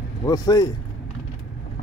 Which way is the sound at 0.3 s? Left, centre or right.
Centre.